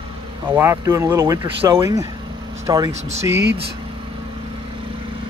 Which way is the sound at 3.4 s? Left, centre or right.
Right.